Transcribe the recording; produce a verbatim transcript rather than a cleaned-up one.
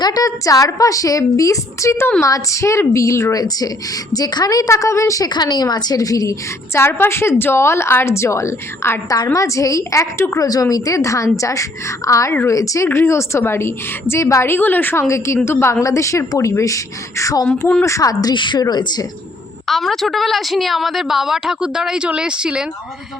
জায়গাটার চারপাশে বিস্তৃত মাছের বিল রয়েছে, যেখানেই তাকাবেন সেখানেই মাছের ভিড়ি, চারপাশে জল আর জল, আর তার মাঝেই এক টুকরো জমিতে ধান চাষ, আর রয়েছে গৃহস্থ বাড়ি, যে বাড়িগুলোর সঙ্গে কিন্তু বাংলাদেশের পরিবেশ সম্পূর্ণ সাদৃশ্য রয়েছে। আমরা ছোটবেলা আসিনি, আমাদের বাবা ঠাকুরদারাই চলে এসেছিলেন।